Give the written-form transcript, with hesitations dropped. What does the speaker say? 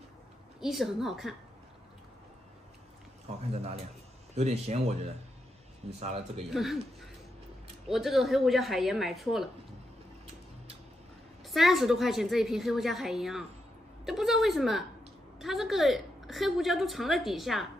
一是很好看。好看在哪里啊？有点咸，我觉得。你撒了这个盐。我这个黑胡椒海盐买错了，30多块钱这一瓶黑胡椒海盐啊，都不知道为什么，它这个黑胡椒都藏在底下。